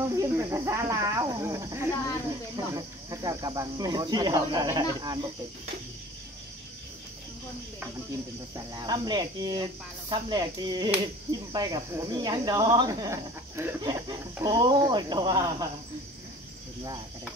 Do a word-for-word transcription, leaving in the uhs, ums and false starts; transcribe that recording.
พิมพ์เป็นภาษาลาว เขาเจ้าอ่านบ่เป็นบอก เขาเจ้ากับบางคนเขาเจ้าก็อ่านบ่เป็น มันพิมพ์เป็นภาษาลาว คำแรกที่คำแรกที่พิมพ์ไปกับผมมีหยังดอง โอ้ยก็ว่า เห็นว่าก็ได้